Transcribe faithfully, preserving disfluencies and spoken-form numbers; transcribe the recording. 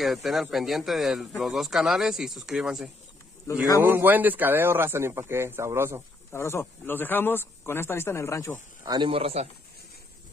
Que estén al pendiente de los dos canales y suscríbanse. Y Los dejamos. Un buen discadeo, raza, ni pa' qué, sabroso. Sabroso. Los dejamos con esta lista en el rancho. Ánimo, raza.